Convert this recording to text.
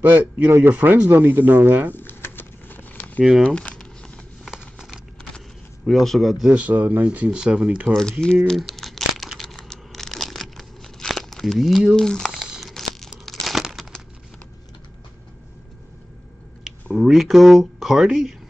But, you know, your friends don't need to know that. You know. We also got this 1970 card here. It is Rico Carty.